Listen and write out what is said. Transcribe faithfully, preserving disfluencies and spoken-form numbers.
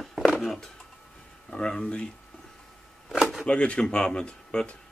not around the luggage compartment, but.